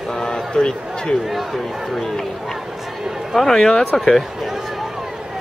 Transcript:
32, 33. Oh no, you know, that's okay. Yeah.